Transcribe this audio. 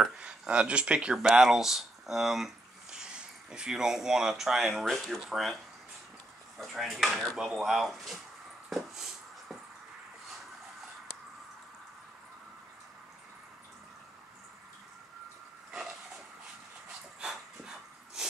Just pick your battles if you don't want to try and rip your print by trying to get an air bubble out.